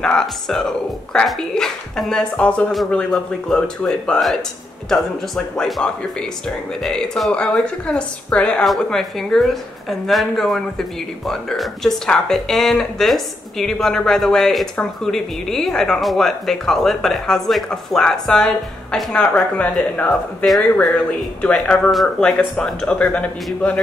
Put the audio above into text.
Not so crappy. And this also has a really lovely glow to it, but it doesn't just like wipe off your face during the day. So I like to kind of spread it out with my fingers and then go in with a beauty blender. Just tap it in. This beauty blender, by the way, it's from Huda Beauty. I don't know what they call it, but it has like a flat side. I cannot recommend it enough. Very rarely do I ever like a sponge other than a beauty blender.